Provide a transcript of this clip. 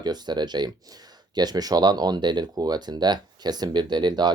Göstereceğim. Geçmiş olan 10 delil kuvvetinde kesin bir delil daha.